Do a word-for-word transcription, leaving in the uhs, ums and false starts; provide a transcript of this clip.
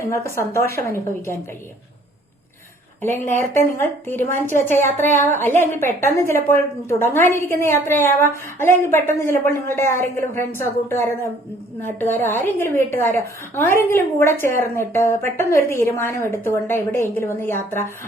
നിങ്ങൾക്ക് സന്തോഷം അനുഭവിക്കാൻ കഴിയും. അല്ലെങ്കിൽ നേരത്തെ നിങ്ങൾ തീരുമാനിച്ചു വെച്ച യാത്രയാവാം, അല്ലെങ്കിൽ പെട്ടെന്ന് ചിലപ്പോൾ തുടങ്ങാനിരിക്കുന്ന യാത്രയാവാം, അല്ലെങ്കിൽ പെട്ടെന്ന് ചിലപ്പോൾ നിങ്ങളുടെ ആരെങ്കിലും ഫ്രണ്ട്സോ കൂട്ടുകാരോ നാട്ടുകാരോ ആരെങ്കിലും വീട്ടുകാരോ ആരെങ്കിലും കൂടെ ചേർന്നിട്ട് പെട്ടെന്നൊരു തീരുമാനം എടുത്തുകൊണ്ട് എവിടെയെങ്കിലും ഒന്ന് യാത്ര.